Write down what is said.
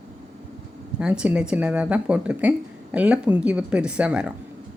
நான் சின்ன சின்னதாக தான் போட்டிருக்கேன். நல்லா பொங்கி பெருசாக வரும்.